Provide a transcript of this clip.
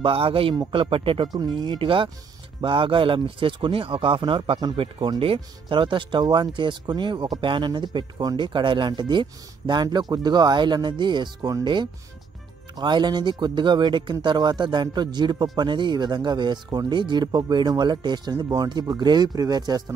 బాగా ఈ ముక్కలు పట్టేటట్టు నీట్గా బాగా ఇలా మిక్స్ చేసుకుని ఒక half an hour పక్కన పెట్టుకోండి. తర్వాత స్టవ్ ఆన్ చేసుకుని ఒక ప్యాన్ అనేది పెట్టుకోండి, కడాయి లాంటిది. దాంట్లో కొద్దిగా ఆయిల్ అనేది వేసుకోండి. ఆయిల్ అనేది కొద్దిగా వేడెక్కిన తర్వాత దాంట్లో జీడిపప్పు అనేది ఈ విధంగా వేసుకోండి. జీడిపప్పు వేయడం వల్ల టేస్ట్ అనేది బాగుంటుంది. ఇప్పుడు గ్రేవీ ప్రిపేర్ చేస్తున్నాం.